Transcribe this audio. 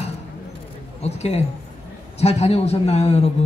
어떻게 잘 다녀오셨나요, 여러분?